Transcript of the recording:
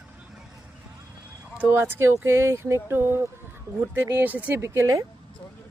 তো আজকে ওকে এখানে একটু ঘুরতে নিয়ে এসেছি বিকেলে।